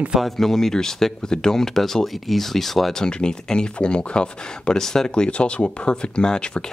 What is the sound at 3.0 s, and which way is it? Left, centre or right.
Speech, left.